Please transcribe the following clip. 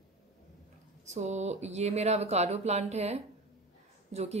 सो ये मेरा avocado plant है जो कि